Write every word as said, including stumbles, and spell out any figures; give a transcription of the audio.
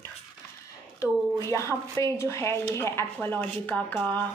तो यहाँ पे जो है ये है एक्वालॉजिका का।